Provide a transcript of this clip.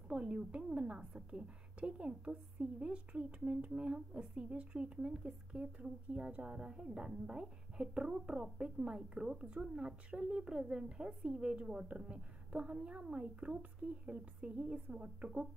Polluting बना सके। ठीक है, तो सीवेज ट्रीटमेंट में हम सीवेज ट्रीटमेंट किसके थ्रू किया जा रहा है? Done by heterotrophic microbes जो नेचुरली प्रेजेंट है सीवेज वाटर में। तो हम यहाँ माइक्रोब्स की हेल्प से ही इस वाटर को